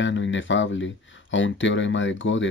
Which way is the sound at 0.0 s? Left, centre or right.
Left.